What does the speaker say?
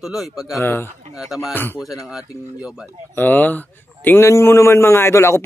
Tuloy pagka natamaan po siya ng ating yobal. Tingnan mo naman mga idol, ako.